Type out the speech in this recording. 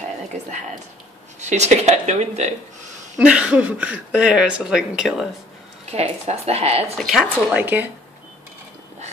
Okay, there goes the head. She took out the window. No, the hairs will fucking kill us. Okay, so that's the head. The cats will like it.